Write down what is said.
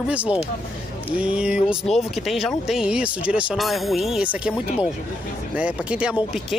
Slon. E os novos que tem já não tem isso, o direcional é ruim, esse aqui é muito bom, né? Pra quem tem a mão pequena.